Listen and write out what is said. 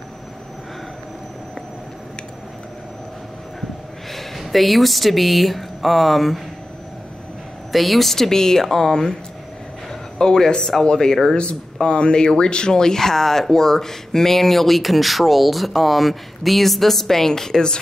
They used to be Otis elevators. They originally were manually controlled. This bank is